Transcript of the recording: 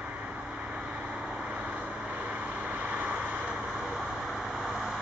(no speech)